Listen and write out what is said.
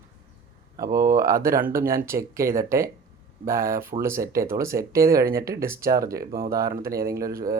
അപ്പോൾ അത് രണ്ടും ഞാൻ ചെക്ക് ചെയ്തിട്ടേ ഫുള്ള് സെറ്റ് ചെയ്യത്തുള്ളൂ. സെറ്റ് ചെയ്ത് കഴിഞ്ഞിട്ട് ഡിസ്ചാർജ്, ഇപ്പോൾ ഉദാഹരണത്തിന് ഏതെങ്കിലും ഒരു